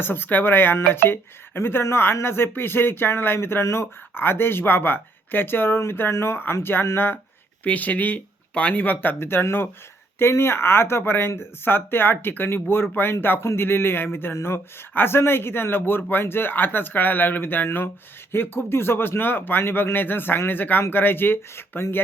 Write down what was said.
Subscriber आहे अण्णाचे. आणि मित्रांनो, अण्णाचं स्पेशल एक चॅनल आहे मित्रांनो, आदेश बाबा. त्याच्यावर मित्रांनो आमचे अण्णा स्पेशली पाणी बघतात मित्रांनो. त्यांनी आतापर्यंत 7 ते 8 ठिकाणी बोर पॉईंट दाखवून दिलेले आहे मित्रांनो. असं नाही की त्यांना बोर पॉईंटचं आताच कळायला लागलं मित्रांनो. हे खूप दिवसापासून पाणी बघण्याचं आणि सांगण्याचं काम करायचे, पण.